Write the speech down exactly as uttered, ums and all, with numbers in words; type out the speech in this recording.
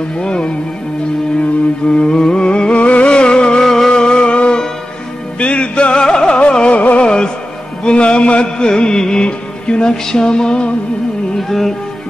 Oldu. Bir dost bulamadım, gün akşam oldu.